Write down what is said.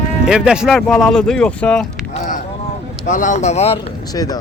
Evdəkilər balalıdır yoxsa? Balal da var, şey də var.